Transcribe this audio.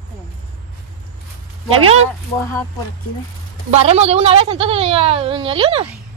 ¿Ya vio? Voy a dejar por aquí. Barremos de una vez entonces, doña Leona.